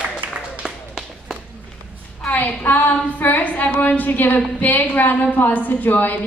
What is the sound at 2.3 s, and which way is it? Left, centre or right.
A woman's voice, left.